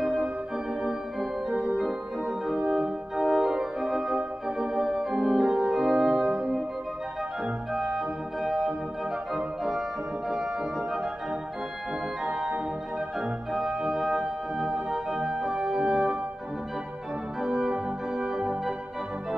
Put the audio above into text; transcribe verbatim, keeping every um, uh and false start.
(no speech)